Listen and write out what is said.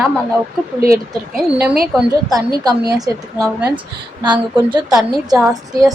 அளவுக்கு புளி எடுத்திருக்கேன். இன்னுமே கொஞ்சம் தண்ணி கம்மியாக சேர்த்துக்கலாம் ஃப்ரெண்ட்ஸ். நாங்கள் கொஞ்சம் தண்ணி ஜாஸ்தியாக.